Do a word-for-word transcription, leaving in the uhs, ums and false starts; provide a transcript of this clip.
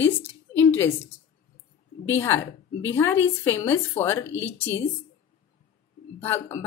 Interest. Bihar. Bihar is famous for lychees.